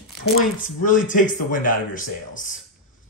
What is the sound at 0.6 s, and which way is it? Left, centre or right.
Speech, left.